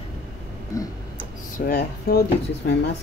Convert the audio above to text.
So I held it with my mask.